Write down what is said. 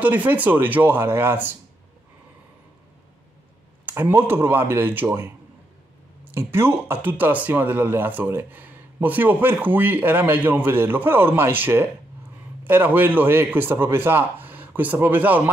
Difensore gioca, ragazzi. È molto probabile che giochi. In più ha tutta la stima dell'allenatore. Motivo per cui era meglio non vederlo. Però ormai c'è. Era quello che questa proprietà ormai.